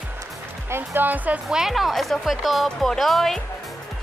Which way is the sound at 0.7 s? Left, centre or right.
Right.